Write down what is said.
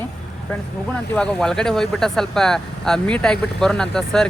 Friends, ಹೋಗೋಣಂತ ಇವಾಗ ಒಳಗಡೆ ಹೋಗ್ಬಿಟ್ಟು ಸ್ವಲ್ಪ ಮೀಟ್ ಆಗಿಬಿಟ್ಟು ಬರೋಣಂತ ಸರ್.